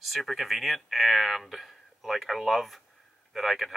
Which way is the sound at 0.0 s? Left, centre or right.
Centre.